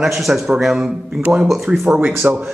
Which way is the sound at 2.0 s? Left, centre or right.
Right.